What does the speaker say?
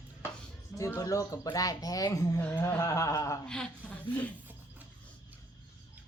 ซื้อเบิดโลก็บ่ได้แพง